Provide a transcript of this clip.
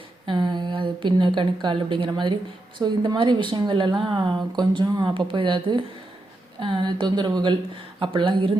அது பின்ன கணுக்கால் அப்படிங்கிற மாதிரி. ஸோ இந்த மாதிரி விஷயங்கள்லாம் கொஞ்சம் அப்பப்போ ஏதாவது தொந்தரவுகள் அப்படிலாம்.